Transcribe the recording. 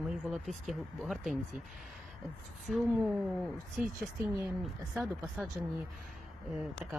Мої волотисті гортензії. В цій частині саду посаджені така.